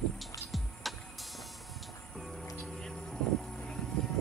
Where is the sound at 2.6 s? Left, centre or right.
Centre.